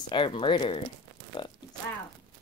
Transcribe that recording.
Or murder. But Wow.